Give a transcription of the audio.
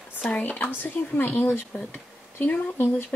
Sorry, I was looking for my English book. Do you know my English book?